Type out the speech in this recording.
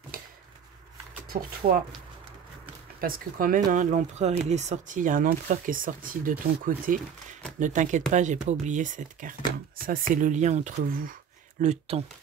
Pour toi, parce que quand même, hein, l'empereur, il est sorti. Il y a un empereur qui est sorti de ton côté. Ne t'inquiète pas, j'ai pas oublié cette carte. Hein. Ça, c'est le lien entre vous, le temps.